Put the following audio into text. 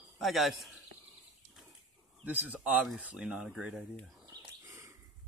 Hi guys. This is obviously not a great idea.